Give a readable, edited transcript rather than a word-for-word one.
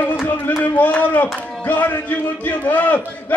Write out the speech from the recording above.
Rivers of living water. God, and you will give us.